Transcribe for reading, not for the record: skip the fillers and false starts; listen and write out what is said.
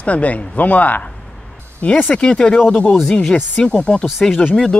Também. Vamos lá! E esse aqui é o interior do Golzinho G5 1.6 2012.